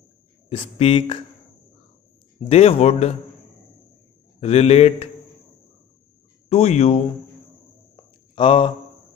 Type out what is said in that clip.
speak, they would relate to you a.